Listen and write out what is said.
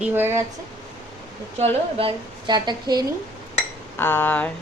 হয়ে গেছে। তো চলো এবার চাটা খেয়ে নিই। আর।